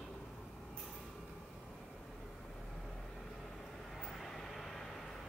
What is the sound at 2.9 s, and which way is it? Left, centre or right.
Vehicle, centre.